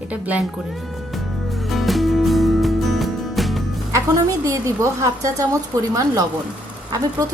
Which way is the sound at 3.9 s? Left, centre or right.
Right.